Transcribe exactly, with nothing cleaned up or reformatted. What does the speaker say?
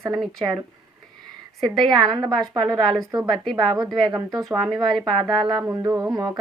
దర్శనమిచ్చారు. సిద్ధయ్య ఆనందబాష్పాలు రాలుస్తూ భక్తి భావోద్వేగంతో స్వామివారి పాదాల ముందు మోక.